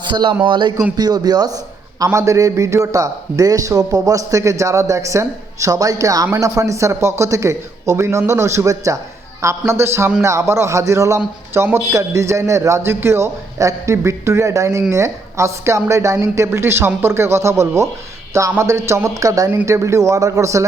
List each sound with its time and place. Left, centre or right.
0.9 s a man's voice: right
2.1 s a man's voice: right
6.4 s a man's voice: right
9.4 s a man's voice: right
19.1 s speech: right
19.6 s a man's voice: right